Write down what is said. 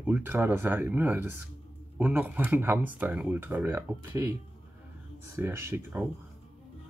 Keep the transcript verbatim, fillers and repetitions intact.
Ultra, das ist ja immer das. Und nochmal ein Hamster in Ultra Rare. Okay. Sehr schick auch.